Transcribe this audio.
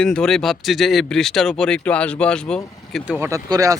দিন ধরেই ভাবছি যে এই ব্রিজটার উপরে একটু আসবো আসবো, কিন্তু হঠাৎ করে আজ।